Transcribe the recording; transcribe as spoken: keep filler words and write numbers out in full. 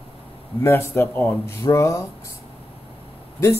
Messed up on drugs. This